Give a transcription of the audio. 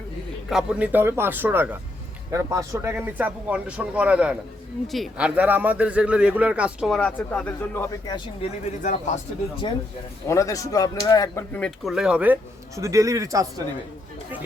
কাপড় নিতে হবে 500 টাকা, কারণ 500 টাকার নিচে আপু কন্ডিশন করা যায় না। জি। আর যারা আমাদের যেগুলো রেগুলার কাস্টমার আছে তাদের জন্য হবে cash in delivery. যারা ফার্স্টে নিচ্ছেন ওনাদের শুধু আপনারা একবার পেমেন্ট করলেই হবে, শুধু ডেলিভারি চার্জটা নেবেন।